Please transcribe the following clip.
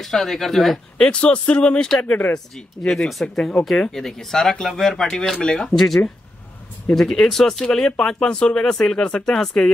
Extra देकर जो है 180 रुपए में इस टाइप के ड्रेस जी ये देख सकते हैं। ओके, ये देखिए सारा club where party wear मिलेगा। जी जी, ये देखिए 180 का लिए 500-500 रुपए का सेल कर सकते हैं हंस के।